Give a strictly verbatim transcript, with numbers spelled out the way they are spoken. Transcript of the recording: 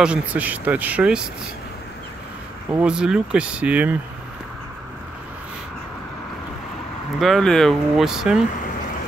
Саженцы считать шесть. Возле люка семь. Далее восемь.